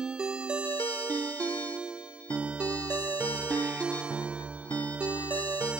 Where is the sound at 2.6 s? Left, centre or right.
Left.